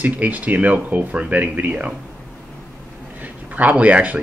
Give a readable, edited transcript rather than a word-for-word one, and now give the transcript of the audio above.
HTML code for embedding video. You probably actually